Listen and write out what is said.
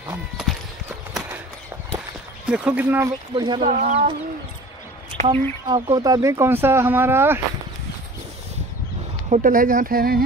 देखो कितना बढ़िया लग रहा है। हम आपको बता दें कौन सा हमारा होटल है जहाँ ठहरे हैं।